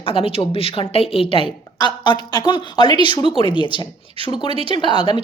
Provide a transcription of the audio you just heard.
আগামী 24 ঘন্টায় এইটাই এখন অলরেডি শুরু করে দিয়েছেন বা আগামী।